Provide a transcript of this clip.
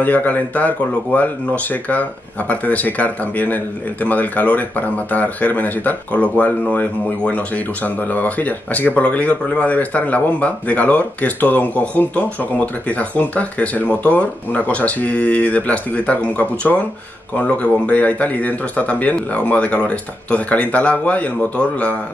No llega a calentar, con lo cual no seca. Aparte de secar, también el tema del calor es para matar gérmenes y tal, con lo cual no es muy bueno seguir usando el lavavajillas. Así que por lo que he leído, el problema debe estar en la bomba de calor, que es todo un conjunto, son como tres piezas juntas, que es el motor, una cosa así de plástico y tal, como un capuchón, con lo que bombea y tal, y dentro está también la bomba de calor esta. Entonces calienta el agua y el motor la